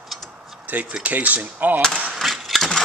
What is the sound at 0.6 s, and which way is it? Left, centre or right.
Speech, right.